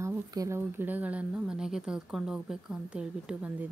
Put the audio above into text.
ನಾವು ಕೆಲವು ಗಿಡಗಳನ್ನು ಮನೆಗೆ ತೆಗೆದುಕೊಂಡು ಹೋಗ್ಬೇಕು ಅಂತ ಹೇಳ್ಬಿಟ್ಟು ಬಂದಿದ್ವಿ.